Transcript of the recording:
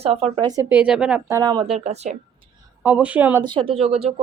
Offer প্রাইসে পেয়ে যাবেন আপনারা আমাদের কাছে। অবশ্যই আমাদের সাথে যোগাযোগ।